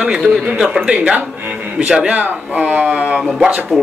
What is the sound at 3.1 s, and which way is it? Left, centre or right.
Speech, centre.